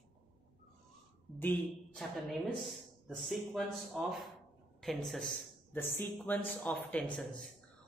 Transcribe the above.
The chapter name is The Sequence of Tenses. The Sequence of Tenses.